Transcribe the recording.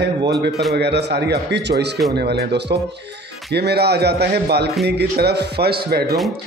Wallpaper वगैरह सारी आपकी चॉइस के होने वाले हैं दोस्तों। ये मेरा आ जाता है बालकनी की तरफ फर्स्ट बेडरूम।